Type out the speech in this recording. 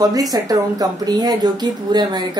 Public sector own company है जो कि पूरे अमेरिका।